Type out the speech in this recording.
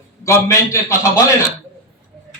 গভর্নমেন্টের কথা বলে না।